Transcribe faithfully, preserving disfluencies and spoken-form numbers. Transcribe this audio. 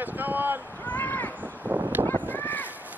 Go on.